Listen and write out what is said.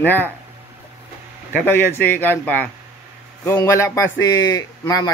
Na kato yun si kan pa. Kung wala pa si Mama.